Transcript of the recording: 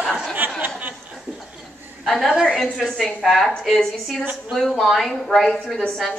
Another interesting fact is you see this blue line right through the center.